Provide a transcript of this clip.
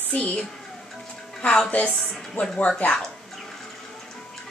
See how this would work out.